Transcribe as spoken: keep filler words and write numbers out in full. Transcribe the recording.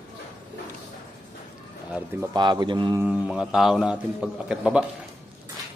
Para di mapagod yung mga tao natin pag akyat baba.